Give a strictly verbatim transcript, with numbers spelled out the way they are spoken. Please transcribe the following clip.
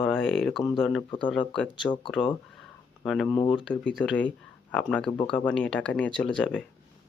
ওরা এরকম ধরনের প্রতারক এক চক্র, মানে মুহূর্তের ভিতরেই আপনাকে বোকা বানিয়ে টাকা নিয়ে চলে যাবে।